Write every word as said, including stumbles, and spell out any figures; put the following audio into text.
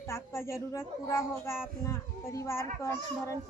तो आपका ज़रूरत पूरा होगा, अपना परिवार का भरण।